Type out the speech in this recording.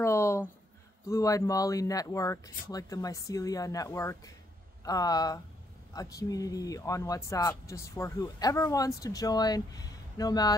Blue-Eyed Molly network, like the Mycelia network, a community on WhatsApp just for whoever wants to join, no matter.